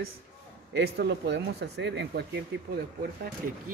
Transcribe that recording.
Esto lo podemos hacer en cualquier tipo de puerta que